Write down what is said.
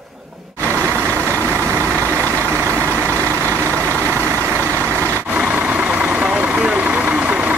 (no speech)